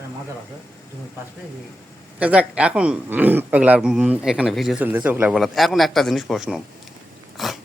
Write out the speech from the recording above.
মাজার আছে জমির পাশে। তা যাক, এখন ওগুলার এখানে ভিডিও চলতেছে, ওগুলা বলা। এখন একটা জিনিস প্রশ্ন।